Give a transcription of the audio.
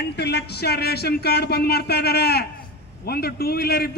8 lakh ration card ಬಂದ್ ಮಾಡ್ತಾ ಇದ್ದಾರೆ. ಒಂದು ಟೂ ವೀಲರ್.